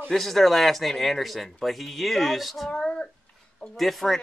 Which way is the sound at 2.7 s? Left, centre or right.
Centre.